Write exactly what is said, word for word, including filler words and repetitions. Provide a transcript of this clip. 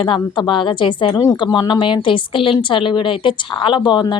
అంత బాగా చేశారు. ఇంకా మొన్న మేము తీసుకెళ్ళిన చలివిడి అయితే చాలా బాగుందండి.